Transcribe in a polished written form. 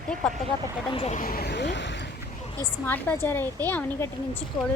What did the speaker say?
కొత్తగా పెట్టడం జరిగిందండి. ఈ స్మార్ట్ బజార్ అయితే అవనిగడ్డ నుంచి కోడూరు.